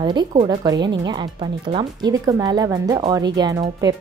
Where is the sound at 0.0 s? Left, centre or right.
Centre.